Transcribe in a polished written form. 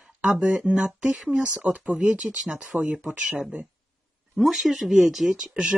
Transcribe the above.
aby natychmiast odpowiedzieć na twoje potrzeby. Musisz wiedzieć, że